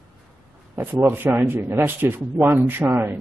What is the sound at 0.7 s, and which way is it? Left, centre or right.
Speech, right.